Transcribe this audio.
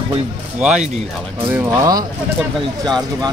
कोई हुआ ही नहीं साला। अरे वाह। ऊपर कहीं चार दुकान।